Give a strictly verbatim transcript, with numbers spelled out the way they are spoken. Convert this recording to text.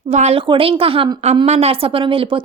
వాళ్ళు కూడా ఇంకా అమ్మ నరసాపురం వెళ్ళిపోతున్నారు.